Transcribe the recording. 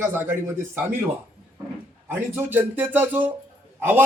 आघाडीमध्ये सामील व्हा आणि जो जनतेचा जो आवाज.